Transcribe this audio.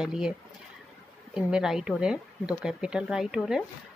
चलिए इनमें राइट हो रहे हैं, दो कैपिटल राइट हो रहे हैं।